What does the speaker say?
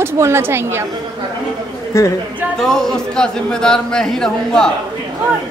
कुछ बोलना चाहेंगे आप? तो उसका जिम्मेदार मैं ही रहूंगा।